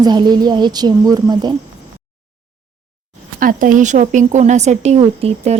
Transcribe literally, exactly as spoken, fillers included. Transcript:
झालेली आहे चेंबूरमध्ये. आता ही शॉपिंग कोणासाठी होती तर?